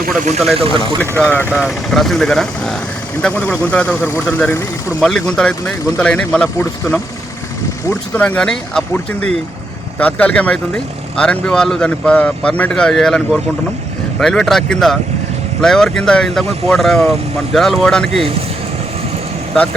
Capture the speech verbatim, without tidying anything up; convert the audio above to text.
కూడా గుంతలు అయితే ఒకసారి కుట్లి క్రాసింగ్ దగ్గర ఇంతకుముందు కూడా గుంతలు అయితే ఒకసారి పూడ్చడం జరిగింది. ఇప్పుడు మళ్ళీ గుంతలు అవుతున్నాయి, గుంతలు అయినాయి, మళ్ళీ పూడుస్తున్నాం పూడ్చుతున్నాం కానీ ఆ పూడ్చింది తాత్కాలికం అవుతుంది. ఆర్అండ్బి వాళ్ళు దాన్ని ప- పర్మనెంట్గా చేయాలని కోరుకుంటున్నాం. రైల్వే ట్రాక్ కింద ఫ్లైఓవర్ కింద ఇంతకుముందు పోవడం మన జనాలు పోవడానికి తాత్కాలిక.